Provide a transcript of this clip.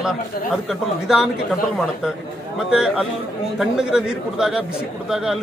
ಅದು ಕಂಟ್ರೋಲ್ ನಿಧಾನಕ್ಕೆ ಕಂಟ್ರೋಲ್ ಮಾಡುತ್ತೆ. ಮತ್ತು ಅಲ್ಲಿ ತಣ್ಣಗಿರೋ ನೀರು ಕುಡಿದಾಗ, ಬಿಸಿ ಕುಡಿದಾಗ ಅಲ್ಲಿ.